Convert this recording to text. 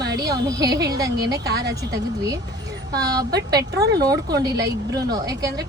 ಮಾಡಿ ಅವ್ನು ಹೇಳ್ದಂಗೆನೆ ಕಾರ್ ಆಚೆ ತೆಗೆದ್ವಿ. ಬಟ್ ಪೆಟ್ರೋಲ್ ನೋಡ್ಕೊಂಡಿಲ್ಲ ಇಬ್ರು, ಯಾಕೆಂದ್ರೆ.